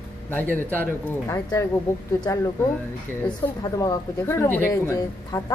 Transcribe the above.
날개도 자르고. 날 자르고 목도 자르고 이렇게 손 다듬어 갖고 이제 흐르는 물에 이제 다.